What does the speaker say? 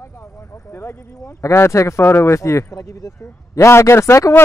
Did I give you one? I got to take a photo with you. Can I give you this too? Yeah, I get a second one.